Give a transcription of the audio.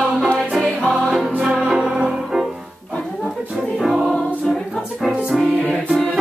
Almighty hunter. Bind a leopard to the altar and consecrate his spear to